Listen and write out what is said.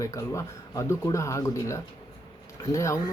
ಬೇಕಲ್ವ, ಅದು ಕೂಡ ಆಗೋದಿಲ್ಲ. ಅಂದರೆ ಅವನು.